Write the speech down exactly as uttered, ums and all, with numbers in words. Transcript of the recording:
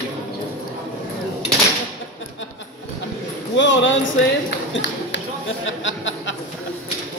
Well done, Sam.